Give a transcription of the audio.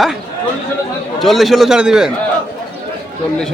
40 হলো ছাড়ে দিবেন? 40।